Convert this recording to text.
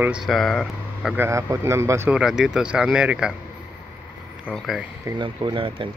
Sa paghahakot ng basura dito sa Amerika. Okay, tingnan po natin.